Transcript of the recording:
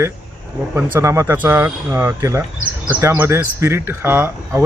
व पंचनामा त्याचा केला, तर त्यामध्ये स्पिरिट हा.